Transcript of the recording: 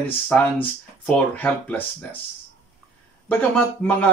Stands for helplessness. Bagamat mga